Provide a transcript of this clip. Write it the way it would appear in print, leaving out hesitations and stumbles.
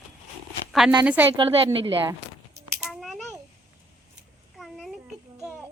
കണ്ണന് cycle തരുന്നില്ല. കണ്ണനെ.